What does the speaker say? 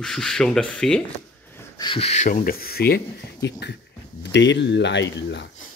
O chuchão da Fê. Chuchão da Fê e Delaila.